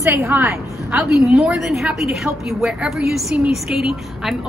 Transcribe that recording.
Say hi. I'll be more than happy to help you wherever you see me skating. I'm